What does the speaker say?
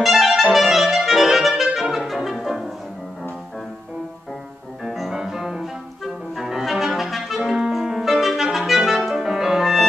(no speech)